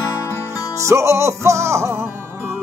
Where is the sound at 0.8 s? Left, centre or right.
Right.